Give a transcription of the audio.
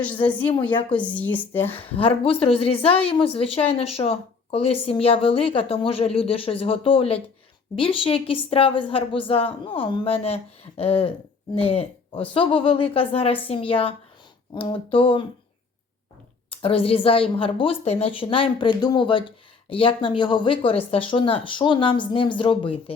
За зиму якось з'їсти. Гарбуз розрізаємо, звичайно, що коли сім'я велика, то може люди щось готовлять, більші якісь страви з гарбуза. Ну, а в мене не особо велика зараз сім'я, то розрізаємо гарбуз та й починаємо придумувати, як нам його використати, що нам з ним зробити.